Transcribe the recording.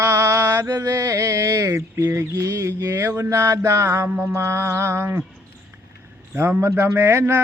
રે પીરગી ગેવના ધામમાં. ધમ ધમે.